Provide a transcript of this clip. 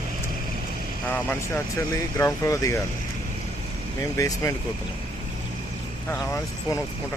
ఆ మనిషి actually ground ఫ్లోర్లో దిగాలి, మేము బేస్మెంట్కి పోతున్నాం. ఆ మనిషి ఫోన్ ఒత్తుకుంటా.